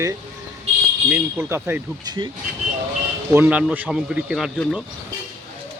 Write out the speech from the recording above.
Main কলকাতায় ঢুকছি অন্যান্য সামগ্রী কেনার জন্য।